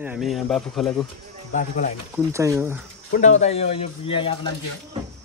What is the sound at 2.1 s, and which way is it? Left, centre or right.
Speech, centre.